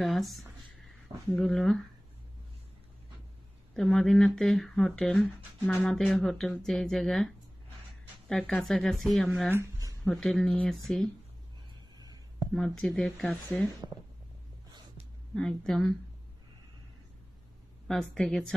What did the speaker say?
গাছগুলো। তো মদিনাতে হোটেল, মামাদের হোটেল যে জায়গায়, তার কাছাকাছি আমরা হোটেল নিয়েছি, মসজিদের কাছে, একদম 5 থেকে 6।